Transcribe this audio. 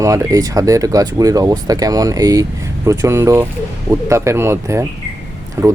আমার এই ছাদের গাছগুলির অবস্থা কেমন এই প্রচণ্ড উত্তাপের মধ্যে।